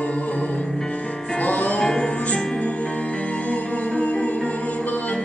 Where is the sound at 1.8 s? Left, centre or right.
Left.